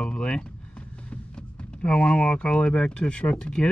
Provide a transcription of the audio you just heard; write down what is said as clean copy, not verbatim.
Probably. Do I want to walk all the way back to the truck to get